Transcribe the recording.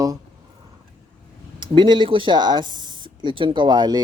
Binili ko siya as lechon kawali.